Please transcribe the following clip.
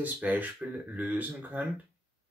Beispiel lösen könnt.